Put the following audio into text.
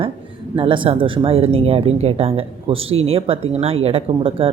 நல்லா சந்தோஷமாக இருந்தீங்க அப்படின்னு கேட்டாங்க. கொஸ்டினே பார்த்திங்கன்னா எடக்கு முடக்காக.